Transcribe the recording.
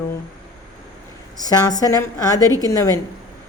ശാസനം ആദരിക്കുന്നവൻ.